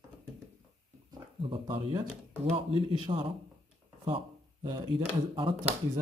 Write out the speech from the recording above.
البطاريات. وللإشارة فإذا أردت.